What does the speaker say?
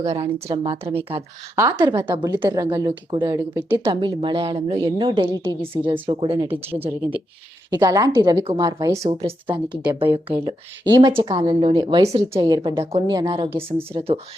రాణించడం మాత్రమే కాదు, ఆ తర్వాత బుల్లితెర రంగంలోకి కూడా అడుగుపెట్టి తమిళ్, మలయాళంలో ఎన్నో డైలీ టీవీ సీరియల్స్లో కూడా నటించడం జరిగింది. ఇక అలాంటి రవికుమార్ వయసు ప్రస్తుతానికి 71 ఏళ్ళు. ఈ మధ్య కాలంలోనే వయసు రీత్యా ఏర్పడ్డ కొన్ని అనారోగ్య సమస్యలతో